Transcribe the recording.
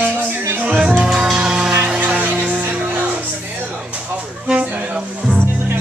Stanley Hubbard. Stanley Hubbard.